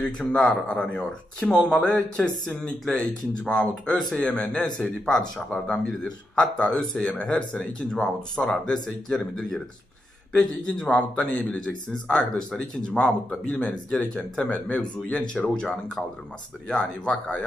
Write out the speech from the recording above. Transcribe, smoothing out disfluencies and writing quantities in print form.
Hükümdar aranıyor. Kim olmalı? Kesinlikle 2. Mahmut. ÖSYM'nin en sevdiği padişahlardan biridir. Hatta ÖSYM her sene 2. Mahmut'u sorar desek yeri midir? Yeridir. Peki 2. Mahmut'ta neyi bileceksiniz? Arkadaşlar 2. Mahmut'ta bilmeniz gereken temel mevzu Yeniçeri Ocağı'nın kaldırılmasıdır. Yani vakaya